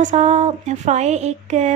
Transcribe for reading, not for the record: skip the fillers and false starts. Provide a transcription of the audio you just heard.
सा फ्राई एक।